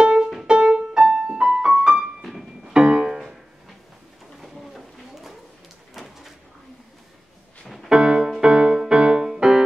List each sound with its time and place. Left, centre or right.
0.2 s music: centre
0.5 s music: right
2.2 s piano: centre
2.7 s music: centre
4.4 s a sound: centre
7.6 s music: centre
7.9 s music: centre